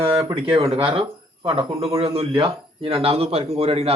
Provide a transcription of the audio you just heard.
പിടിക്കാൻ വേണ്ടത്. കാരണം വേണ്ട, കുണ്ടും കുഴിയൊന്നും ഇല്ല. ഇനി രണ്ടാമത് പരിക്കും കോരി അടിക്കേണ്ട.